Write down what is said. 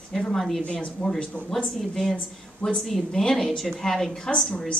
Never mind the advance orders, but what's the advantage of having customers?